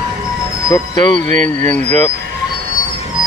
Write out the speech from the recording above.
Hook those engines up.